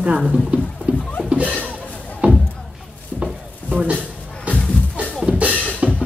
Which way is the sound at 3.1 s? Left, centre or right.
Centre.